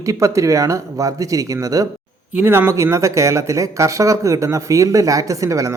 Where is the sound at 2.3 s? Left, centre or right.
Right.